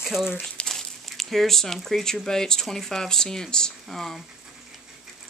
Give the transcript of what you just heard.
Colors. Here's some creature baits, 25 cents.